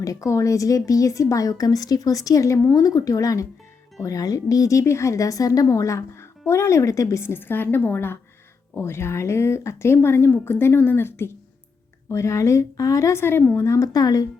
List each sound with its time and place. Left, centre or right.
0.0 s a woman's voice: left
6.4 s speech: left
7.3 s a woman's voice: left
12.1 s a woman's voice: left
13.2 s a woman's voice: left
13.6 s speech: left
13.9 s a woman's voice: left